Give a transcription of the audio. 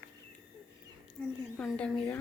వంట మీద.